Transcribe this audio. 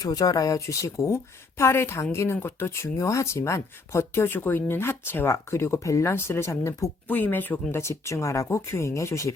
조절하여 주시고 팔을 당기는 것도 중요하지만 버텨주고 있는 하체와 그리고 밸런스를 잡는 복부 힘에 조금 더 집중하라고 cueing해 주십시오.